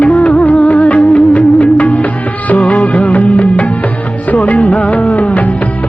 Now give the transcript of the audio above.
மாறும். சோகம் சொன்னால்.